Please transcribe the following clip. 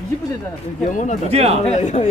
20분 되잖아. 영원하다. 우재야.